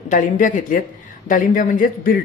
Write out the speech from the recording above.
डाळिंब्या घेतली आहेत. डाळिंब्या म्हणजेच.